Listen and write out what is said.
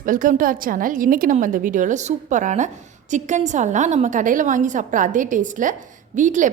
Welcome to our channel. இன்றைக்கி நம்ம இந்த வீடியோவில் சூப்பரான சிக்கன் சால்னா நம்ம கடையில் வாங்கி சாப்பிட்ற அதே டேஸ்ட்டில் வீட்டில்.